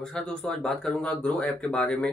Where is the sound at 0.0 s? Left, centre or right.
Centre.